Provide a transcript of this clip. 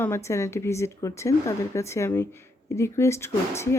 আমার চ্যানেলটি ভিজিট করছেন তাদের কাছে আমি রিকোয়েস্ট করছি।